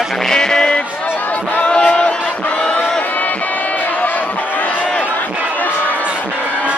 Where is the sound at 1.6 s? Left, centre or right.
Left.